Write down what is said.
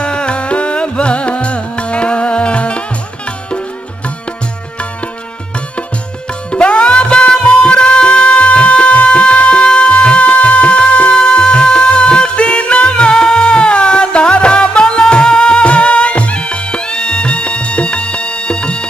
बाबा। बाबा मोरा दिनमा धरा।